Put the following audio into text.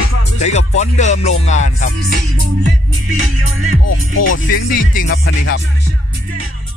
ใช้กับ front เดิมโรงงานครับ โอ้โห เสียงดีจริงครับคันนี้ครับ